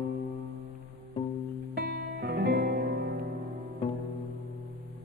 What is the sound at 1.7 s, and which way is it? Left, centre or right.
Music, right.